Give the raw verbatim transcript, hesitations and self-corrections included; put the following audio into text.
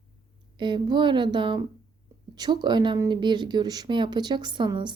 E, bu arada çok önemli bir görüşme yapacaksanız.